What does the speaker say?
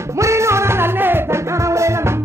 Muri nora la le ta nyara wele.